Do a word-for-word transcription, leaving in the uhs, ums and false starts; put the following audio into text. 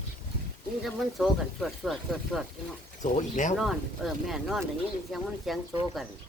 นี่จะมันโซกันสวดสวดสวดสวดเนาะ โสอีกแล้ว นอนเออแม่นอนอย่างนี้เสียงมันเสียงโซกัน